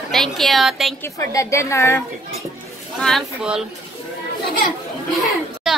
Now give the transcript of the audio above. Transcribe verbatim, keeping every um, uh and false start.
Thank you. Thank you for the dinner. I'm full.